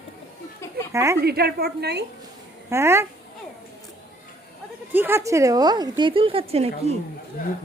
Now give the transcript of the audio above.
হ্যাঁ। লিটার পট নাই। হ্যাঁ, কি খাচ্ছে রে ও? তেঁতুল খাচ্ছে নাকি?